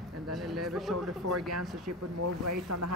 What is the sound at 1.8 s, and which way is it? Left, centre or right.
Speech, right.